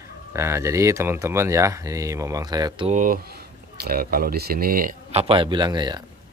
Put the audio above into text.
Nah, jadi teman-teman ya, ini mamang saya tuh kalau di sini apa ya bilangnya ya?